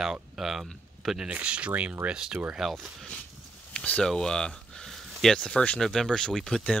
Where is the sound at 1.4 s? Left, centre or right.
Right.